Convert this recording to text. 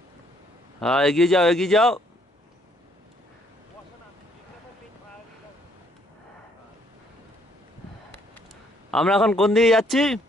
হ্যাঁ, এগিয়ে যাও, এগিয়ে যাও। আমরা এখন কোন দিকে যাচ্ছি?